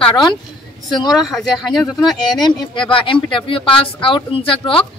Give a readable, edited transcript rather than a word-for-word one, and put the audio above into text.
Karon chwng oro je haino jotono ANM eba MPW pass out wngjak rok.